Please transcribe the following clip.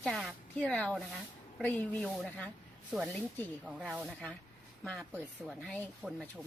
จากที่เรานะคะรีวิวนะคะสวนลิ้นจี่ของเรานะคะ มาเปิดสวนให้คนมาชม